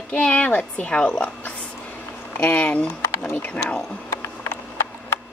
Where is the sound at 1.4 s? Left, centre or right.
Centre.